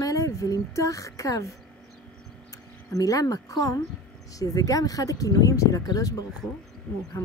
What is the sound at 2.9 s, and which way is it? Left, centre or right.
Speech, left.